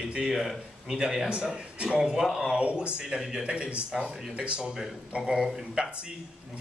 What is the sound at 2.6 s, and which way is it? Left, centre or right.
Speech, right.